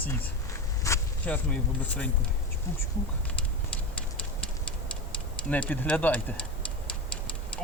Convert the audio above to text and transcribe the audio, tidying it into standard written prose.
Зараз ми його быстренько чпук-чпук. Не підглядайте.